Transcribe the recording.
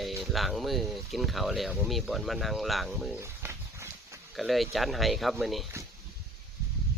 ล้างมือ กินข้าวแล้วบ่มีบ่อนมานั่งล้างมือ ก็เลยจัดให้ครับมื้อนี้